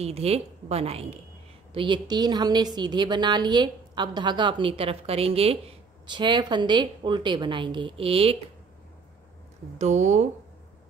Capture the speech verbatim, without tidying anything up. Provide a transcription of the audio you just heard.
सीधे बनाएंगे। तो ये तीन हमने सीधे बना लिए। अब धागा अपनी तरफ करेंगे, छह फंदे उल्टे बनाएंगे, एक, दो।